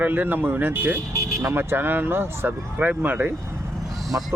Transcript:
ನಮ್ಮ ವಿನಂತಿ, ನಮ್ಮ ಚಾನಲನ್ನು ಸಬ್ಸ್ಕ್ರೈಬ್ ಮಾಡಿರಿ ಮತ್ತು.